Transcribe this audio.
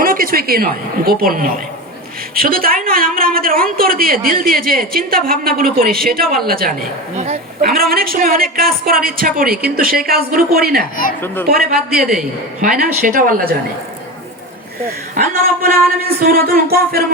কোনো কিছুই কি নয়, গোপন নয়। শুধু তাই নয়, আমরা আমাদের অন্তর দিয়ে, দিল দিয়ে যে চিন্তা ভাবনাগুলো করি সেটাও আল্লাহ জানে। আমরা অনেক সময় অনেক কাজ করার ইচ্ছা করি, কিন্তু সেই কাজগুলো করি না, পরে বাদ দিয়ে দেই, হয় না? সেটাও আল্লাহ জানে। আল্লাহ রাব্বুল আলামিন সূরাতুল কাফের।